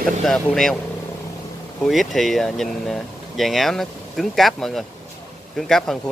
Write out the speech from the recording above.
Thích Full Neo. Full X thì nhìn dàn áo nó cứng cáp mọi người, cứng cáp hơn Full.